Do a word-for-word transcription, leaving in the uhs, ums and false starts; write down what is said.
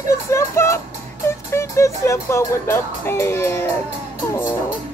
Himself up. He's beating himself up with the pan. Oh.